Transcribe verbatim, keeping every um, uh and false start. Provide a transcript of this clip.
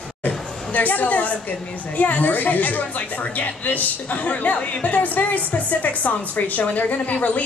Yeah, but There's still a lot of good music. Yeah, and there's Great music. Everyone's like, forget this show. We're leaving. No, but there's very specific songs for each show, and they're going to be released.